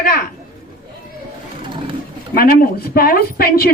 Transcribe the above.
మనము spouse pension.